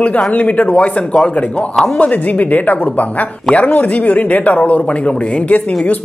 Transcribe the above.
உங்களுக்கு unlimited voice and கால் கிடைக்கும். 50 GB data கொடுப்பாங்க. 200 GB வரையும் data roll over பண்ணிக்க முடியும். இன்கேஸ் நீங்க யூஸ்